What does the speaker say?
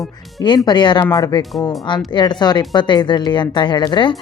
ಏನು ಪರಿಹಾರ ಮಾಡಬೇಕು ಅಂತ 2025ರಲ್ಲಿ ಅಂತ ಹೇಳಿದ್ರೆ.